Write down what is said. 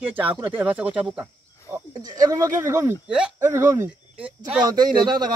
Echakura tebasa gochabuka. Ekoimokia ebigomi, ebigomi. Chicontainer tata.